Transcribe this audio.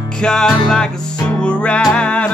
Cut like a sewer rat.